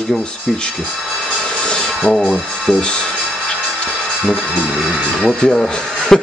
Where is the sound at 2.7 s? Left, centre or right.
Right.